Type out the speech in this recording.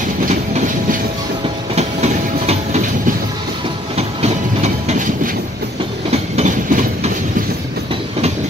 (no speech)